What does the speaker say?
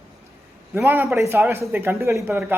விமானப்படை சாகசத்தை கண்டுகளிப்பதற்காக.